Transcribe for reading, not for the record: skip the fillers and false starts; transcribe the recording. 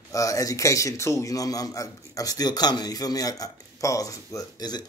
Education too. You know, I'm still coming. You feel me? I pause. What is it?